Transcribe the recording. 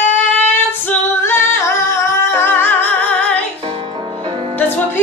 That's life. That's what people.